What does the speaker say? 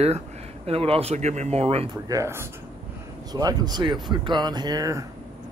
And it would also give me more room for guests. So I can see a futon here.